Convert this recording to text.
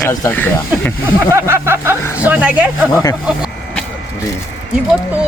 잘 살 거야. 시원하게? 우리 이것도.